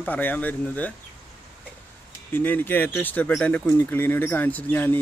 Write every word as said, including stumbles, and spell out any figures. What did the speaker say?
പറയാൻ വരുന്നത്. പിന്നെ എനിക്ക് ഏറ്റവും ഇഷ്ടപ്പെട്ട എന്റെ കുഞ്ഞിക്കിളീനോട് കാണിച്ചിട്ട് ഞാൻ.